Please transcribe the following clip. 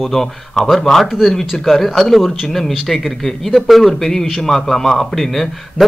போதும். அவர் வாழ்த்து தெரிவிச்சிருக்காரு, அதுல ஒரு சின்ன மிஸ்டேக் இருக்கு, இதை போய் ஒரு பெரிய விஷயமாக்கலாமா அப்படின்னு.